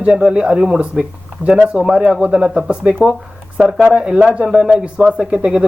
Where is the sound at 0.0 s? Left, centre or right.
Centre.